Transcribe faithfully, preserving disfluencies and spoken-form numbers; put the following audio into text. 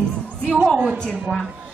Z'ihohoterwa.